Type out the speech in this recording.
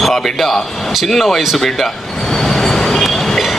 ఆ బిడ్డ చిన్న వయసు బిడ్డ.